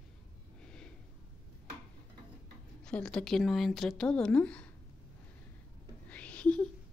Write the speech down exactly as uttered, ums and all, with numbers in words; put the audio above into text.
Falta que no entre todo, ¿no?